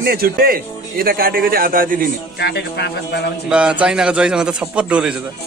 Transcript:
छुट्टै यता काटेको चाहिँ आधा आधी दिने। काटेको पाँच पाँच बाला पनि। बा चाइनाको जयसँग त छप्पर डोर रहेछ त।